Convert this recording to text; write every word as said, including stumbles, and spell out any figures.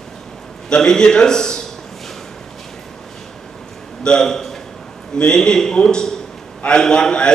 The mediators, the main includes I L one, I L